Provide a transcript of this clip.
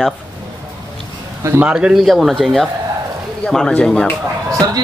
आप मार्केट के लिए क्या बोलना चाहेंगे आप? क्या बोलना चाहेंगे आप? सर जी?